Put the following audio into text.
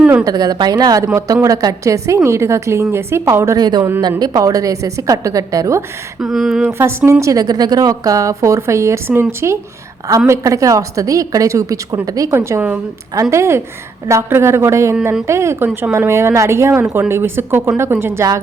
ఉంటుంది కదా పైన, అది మొత్తం కూడా కట్ చేసి నీట్గా క్లీన్ చేసి పౌడర్ ఏదో ఉందండి, పౌడర్ వేసేసి కట్టు కట్టారు. ఫస్ట్ నుంచి దగ్గర దగ్గర ఒక 4-5 ఇయర్స్ నుంచి అమ్మ ఇక్కడికే వస్తుంది, ఇక్కడే చూపించుకుంటుంది. కొంచెం అంటే డాక్టర్ గారు కూడా ఏంటంటే కొంచెం మనం ఏమైనా అడిగామనుకోండి విసుక్కోకుండా కొంచెం.